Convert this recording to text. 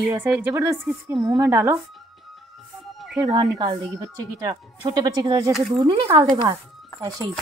ऐसे ज़बरदस्ती इसके मुंह में डालो, फिर बाहर निकाल देगी बच्चे की तरह, छोटे बच्चे की तरह जैसे दूध नहीं निकालते बाहर, ऐसे ही।